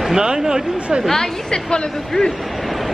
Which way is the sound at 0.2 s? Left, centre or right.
Right.